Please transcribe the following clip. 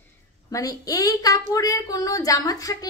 মানে এই কাপড়ের কোনো জামা থাকলে।